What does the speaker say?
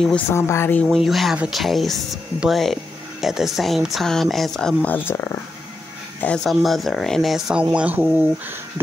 With somebody when you have a case, but at the same time, as a mother and as someone who